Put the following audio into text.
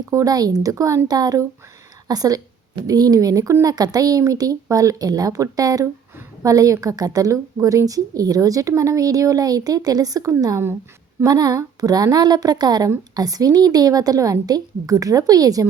కూడా ఎందుకు అంటారు? అసలు దీని వెనుకున్న కథ ఏమిటి? వాళ్ళు ఎలా పుట్టారు? వాళ్ళ యొక్క కథలు గురించి ఈరోజుటి మన వీడియోలో అయితే తెలుసుకుందాము. మన పురాణాల ప్రకారం అశ్వినీ దేవతలు అంటే గుర్రపు యజమాని.